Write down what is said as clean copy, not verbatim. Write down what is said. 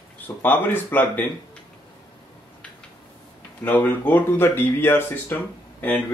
So power is plugged in. Now we'll go to the DVR system and